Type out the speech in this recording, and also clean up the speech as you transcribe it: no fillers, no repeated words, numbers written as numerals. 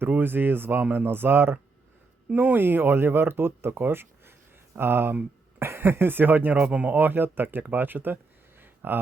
Друзі, з вами Назар. Ну і Олівер тут також. Сьогодні робимо огляд, так як бачите.